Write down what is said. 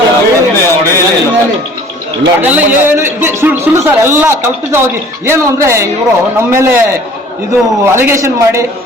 ಅದೆಲ್ಲ ಏನು ಸುಳ್ಳು ಸುಳ್ಳು ಸರ್, ಎಲ್ಲ ಕಲ್ಪಿತವಾಗಿ. ಏನು ಅಂದ್ರೆ ಇವರು ನಮ್ಮ ಮೇಲೆ ಇದು ಅಲಿಗೇಷನ್ ಮಾಡಿ.